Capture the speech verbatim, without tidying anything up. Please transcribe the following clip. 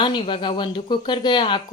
ನಾನಿವಾಗ ಒಂದು ಕುಕ್ಕರ್ಗೆ ಹಾಕು.